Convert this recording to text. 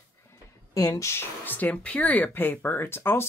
Inch Stamperia paper. It's also